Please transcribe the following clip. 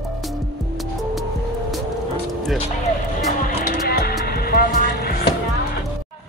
Yeah.